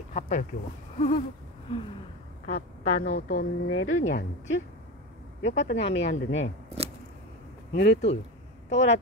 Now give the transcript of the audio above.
カッパよ今日は。カッパのトンネルにゃんちゅ。よかったね、雨やんでね。濡れとうよ。トラ。